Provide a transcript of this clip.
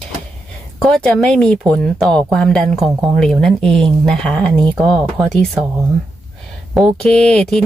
ก็จะไม่มีผลต่อความดันของของเหลวนั่นเองนะคะ อันนี้ก็ข้อที่ 2 โอเคที